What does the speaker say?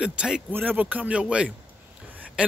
Take whatever come your way. And